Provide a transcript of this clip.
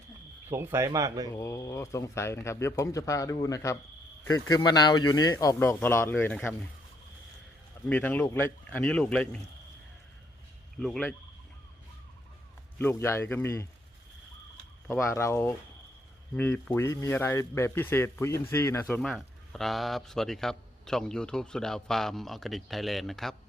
สงสัยมากเลย โอ้สงสัยนะครับ เดี๋ยวผมจะพาดูนะครับ คือมะนาวอยู่นี้ออกดอกตลอดเลยนะครับนี่ มีทั้งลูกเล็ก อันนี้ลูกเล็กนี่ ลูกเล็ก ลูกใหญ่ก็มี เพราะว่าเรา มีปุ๋ยมีอะไรแบบพิเศษปุ๋ยอินทรีย์นะส่วนมาก ครับ สวัสดีครับ ช่อง YouTube สุดาฟาร์มออร์แกนิกไทยแลนด์นะครับ